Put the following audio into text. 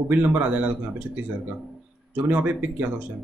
वो bill number आ जाएगा देखो यहाँ पे 36,000 का, जो मैंने वहाँ पे पिक किया था उस टाइम।